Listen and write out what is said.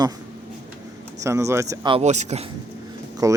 Це називається авоська. Коли